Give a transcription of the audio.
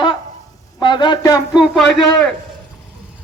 माझा टेम्पो पाहिजे.